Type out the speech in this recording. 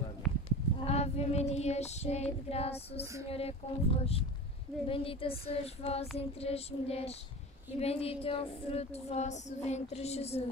Ave Maria, cheia de graça, o Senhor é convosco. Bendita sois vós entre as mulheres, e bendito é o fruto do vosso ventre, Jesus.